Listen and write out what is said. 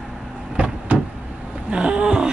No.